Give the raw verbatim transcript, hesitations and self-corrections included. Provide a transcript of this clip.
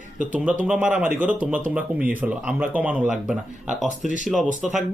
তো তোমরা তোমরা মারামারি করো, তোমরা তোমরা কমিয়ে ফেলো, আমরা কমানো লাগবে না, আর অস্থিতিশীল অবস্থা থাকবে।